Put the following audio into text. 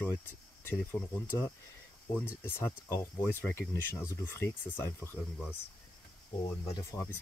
Android-Telefon runter und es hat auch Voice Recognition, also du fragst es einfach irgendwas. Und weil davor habe ich es